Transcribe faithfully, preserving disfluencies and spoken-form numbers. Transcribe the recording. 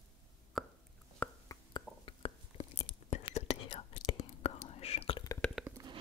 Gut, gut, gut, gut. Jetzt wirst du dich auf die Geräusche.